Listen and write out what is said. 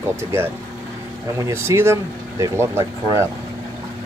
To get. And when you see them, they look like crap.